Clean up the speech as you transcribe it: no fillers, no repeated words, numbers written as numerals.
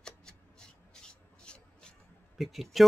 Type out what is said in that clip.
בקיצור.